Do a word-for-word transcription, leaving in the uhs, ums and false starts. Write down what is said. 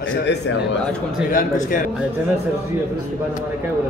ऐसे आज कौन से कुछ कह अच्छा, जनरल सर्जरी है, फिर उसके बाद हमारा क्या हो रहा है?